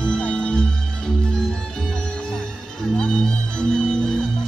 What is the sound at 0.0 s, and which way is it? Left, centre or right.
Music, centre.